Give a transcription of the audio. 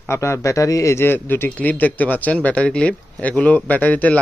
আপনার ব্যাটারি, এই যে দুটি ক্লিপ দেখতে পাচ্ছেন, ব্যাটারি ক্লিপ, এগুলো ব্যাটারিতে।